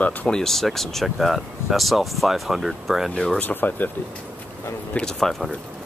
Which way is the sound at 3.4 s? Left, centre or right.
Left.